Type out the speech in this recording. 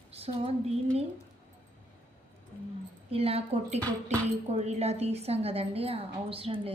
So దీన్ని ఇలా కొట్టి కొట్టి ఇలా తీస్తాం కదండి, అవసరం లేదు.